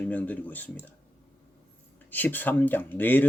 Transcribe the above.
설명드리고 있습니다. 13장.